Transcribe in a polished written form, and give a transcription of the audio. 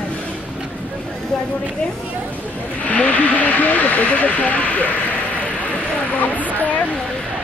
You guys want to get in? The more people that play, the bigger the class gets. That scared me.